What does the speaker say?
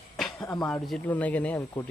ఆ మామిడి చెట్లు ఉన్నాయి కానీ అవి కొట్టి.